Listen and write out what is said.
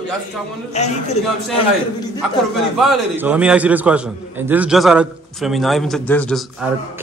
That's what y'all wanted. And he could You know what I'm saying? Like, I could have really violated. So let me ask you this question, and this is just out of, for me, not even to this, just out of.